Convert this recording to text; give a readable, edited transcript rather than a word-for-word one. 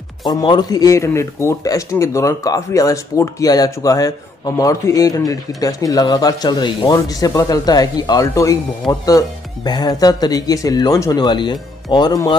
और मारुति 800 को टेस्टिंग के दौरान काफ़ी ज़्यादा सपोर्ट किया जा चुका है और मारुति 800 की टेस्टिंग लगातार चल रही है और जिससे पता चलता है कि आल्टो एक बहुत बेहतर तरीके से लॉन्च होने वाली है। और।